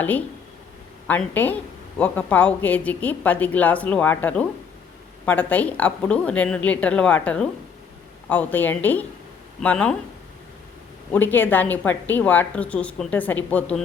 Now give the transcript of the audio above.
అంటే ఒక పావు కేజీకి 10 గ్లాసులు వాటరు పడతాయి. అప్పుడు 2 లీటర్ల వాటరు అవుతాయండి. మనం ఉడికేదాన్ని బట్టి వాటర్ చూసుకుంటే సరిపోతుంది.